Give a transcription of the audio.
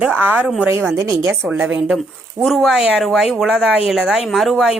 6 முறை வந்து நீங்க சொல்ல வேண்டும். உருவாய் அருவாய் உளதாய் இளதாய் மறுவாய்.